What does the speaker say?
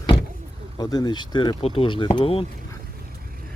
1,4 потужний двигун.